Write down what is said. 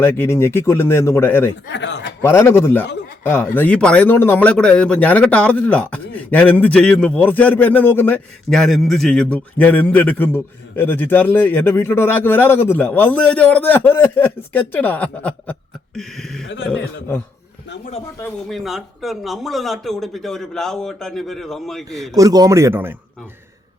ഇനി ഞെക്കിക്കൊല്ലുന്നതെന്നും കൂടെ ഏറെ പറയാനൊക്കത്തില്ല. എന്നാ ഈ പറയുന്നതുകൊണ്ട് നമ്മളെ കൂടെ ഇപ്പൊ ഞാനൊക്കെ ടാർഗറ്റിടാ, ഞാൻ എന്ത് ചെയ്യുന്നു, ഫോറസ്റ്റുകാർ ഇപ്പൊ എന്നെ നോക്കുന്നേ, ഞാൻ എന്ത് ചെയ്യുന്നു, ഞാൻ എന്തെടുക്കുന്നു. എന്റെ ചിറ്റാറിൽ എന്റെ വീട്ടിലോട്ട് ഒരാൾക്ക് വരാനൊക്കത്തില്ല. വന്നു കഴിഞ്ഞാൽ ഉടനെ അവര് സ്കെച്ചടാ. നമ്മുടെ പട്ടഭൂമി നമ്മൾ നട്ട് പിടിപ്പിച്ച ഒരു പ്ലാവ് വെട്ടാൻ ഇവര് സമ്മതിക്കുകയില്ല. ഒരു കോമഡി കേട്ടോണേ.